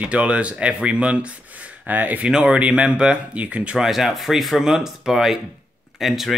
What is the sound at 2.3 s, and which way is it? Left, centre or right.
Speech, centre.